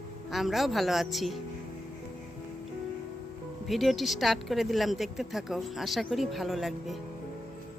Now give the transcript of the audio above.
আমরাও ভালো আছি। ভিডিওটি স্টার্ট করে দিলাম, দেখতে থাকো, আশা করি ভালো লাগবে।